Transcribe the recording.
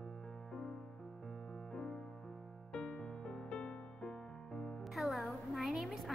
Hello, my name is